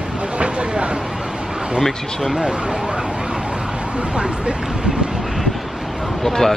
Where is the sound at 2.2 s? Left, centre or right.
Centre.